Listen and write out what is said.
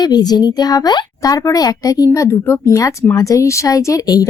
ভেজে নিতে হবে। তারপরে একটা কিংবা দুটো পেঁয়াজ মাঝারি সাইজের এই